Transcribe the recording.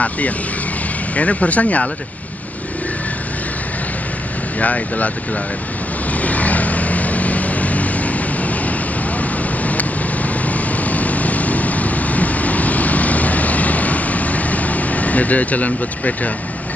Mati ya. Kayaknya barusan nyala deh. Ya itulah Tegalawit. Ini ada jalan buat sepeda.